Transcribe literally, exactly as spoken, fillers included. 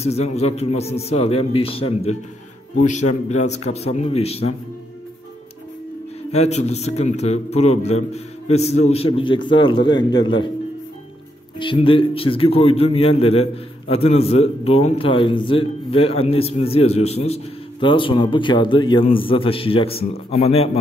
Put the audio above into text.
Sizden uzak durmasını sağlayan bir işlemdir. Bu işlem biraz kapsamlı bir işlem. Her türlü sıkıntı, problem ve size oluşabilecek zararları engeller. Şimdi çizgi koyduğum yerlere adınızı, doğum tarihinizi ve anne isminizi yazıyorsunuz. Daha sonra bu kağıdı yanınızda taşıyacaksınız. Ama ne yapmanız